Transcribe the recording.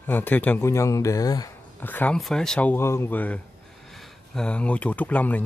Theo chân của Nhân để khám phá sâu hơn về ngôi chùa Trúc Lâm này.